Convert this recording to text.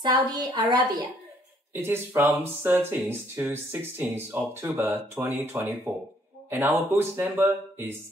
Saudi Arabia. It is from 13th to 16th October 2024, and our booth number is